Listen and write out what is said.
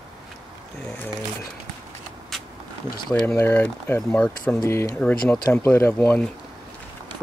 And just lay them there. I had marked from the original template of one.